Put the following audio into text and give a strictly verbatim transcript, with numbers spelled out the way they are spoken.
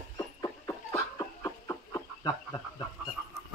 Da, da, da, da.